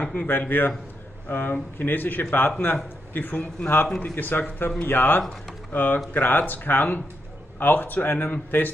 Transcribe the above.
Weil wir chinesische Partner gefunden haben, die gesagt haben, ja, Graz kann auch zu einem Test.